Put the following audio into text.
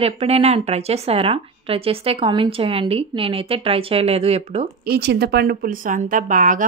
ఎప్పుడైనా ట్రై చేశారా? ట్రై చేస్తే కామెంట్ చేయండి. నేనైతే ట్రై చేయలేదు ఎప్పుడు. ఈ చింతపండు పులుసు అంతా బాగా